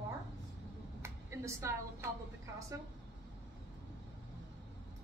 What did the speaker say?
In the style of Pablo Picasso.